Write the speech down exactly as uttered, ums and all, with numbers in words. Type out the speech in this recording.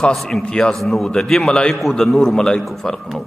خاص امتیاز نه و، د دې ملایکو د نورو ملایکو فرق نه و.